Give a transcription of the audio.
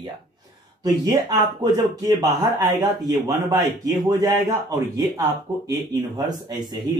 तो ये आपको जब के बाहर आएगा तो ये 1 बाय के हो जाएगा और ये आपको ए इनवर्स ऐसे ही।